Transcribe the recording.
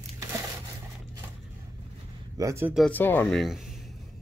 That's it. That's all. I mean,